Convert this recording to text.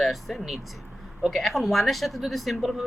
আসছে নিচে। ওকে, এখন ওয়ানের সাথে যদি সিম্পল ভাবে